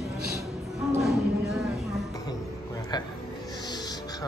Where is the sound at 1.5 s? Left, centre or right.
Centre.